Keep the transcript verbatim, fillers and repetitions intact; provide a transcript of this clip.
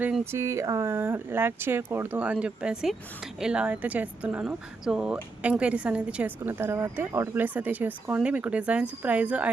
గురించి ల్యాక్ చేయకూడదు అని చెప్పేసి ఇలా అయితే చేస్తున్నాను. సో ఎంక్వైరీస్ అనేది చేసుకున్న తర్వాతే ఆర్డర్ ప్లేస్ అయితే చేసుకోండి. మీకు డిజైన్స్, ప్రైస్.